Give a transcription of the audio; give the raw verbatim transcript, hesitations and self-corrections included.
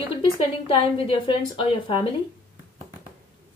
You could be spending time with your friends or your family.